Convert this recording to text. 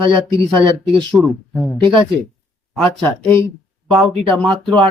30,000 থেকে শুরু, ঠিক আছে। আচ্ছা, এই বাউটিটা মাত্র।